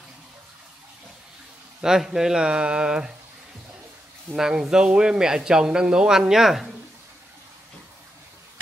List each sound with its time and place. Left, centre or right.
1.8 s speech: centre
4.4 s speech: centre